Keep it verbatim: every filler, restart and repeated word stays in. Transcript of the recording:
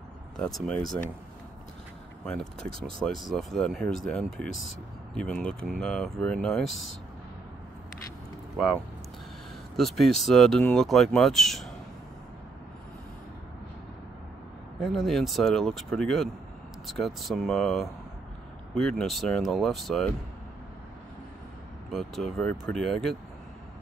That's amazing. Might have to take some slices off of that. And here's the end piece, even looking uh, very nice. Wow. This piece uh, didn't look like much. And on the inside it looks pretty good. It's got some uh, weirdness there on the left side, but uh, very pretty agate.